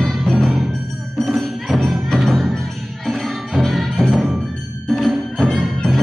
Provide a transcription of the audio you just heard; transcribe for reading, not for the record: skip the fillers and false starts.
(no speech)